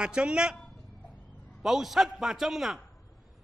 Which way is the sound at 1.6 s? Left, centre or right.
Centre.